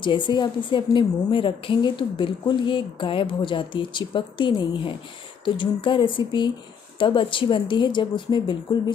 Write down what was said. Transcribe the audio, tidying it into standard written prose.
जैसे ही आप इसे अपने मुंह में रखेंगे तो बिल्कुल ये गायब हो जाती है, चिपकती नहीं है। तो झुणका रेसिपी तब अच्छी बनती है जब उसमें बिल्कुल भी।